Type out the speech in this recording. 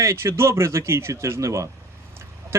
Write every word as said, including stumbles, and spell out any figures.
Чи добре закінчуються жнива?